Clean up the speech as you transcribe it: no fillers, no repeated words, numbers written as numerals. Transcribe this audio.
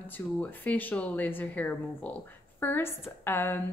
To facial laser hair removal. First,